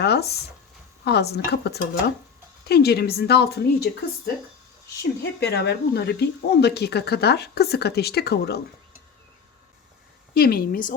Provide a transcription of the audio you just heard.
Biraz ağzını kapatalım. Tenceremizin de altını iyice kıstık. Şimdi hep beraber bunları bir 10 dakika kadar kısık ateşte kavuralım. Yemeğimiz